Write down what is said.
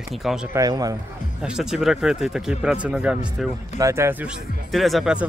Techniką, że prawie umarłem. A jeszcze ci brakuje tej takiej pracy nogami z tyłu. No ale teraz już tyle zapracowałem.